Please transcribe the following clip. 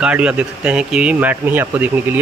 Guard भी आप देख सकते हैं कि मैट में ही आपको देखने के लिए।